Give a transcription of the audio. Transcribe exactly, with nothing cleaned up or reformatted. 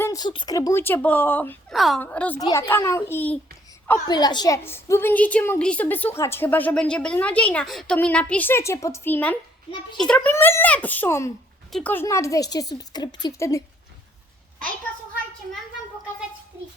Więc subskrybujcie, bo no, rozwija kanał i opyla się. Wy będziecie mogli sobie słuchać, chyba że będzie beznadziejna. To mi napiszecie pod filmem i zrobimy lepszą. Tylko że na dwieście subskrypcji wtedy. Ej, posłuchajcie, mam wam pokazać trik.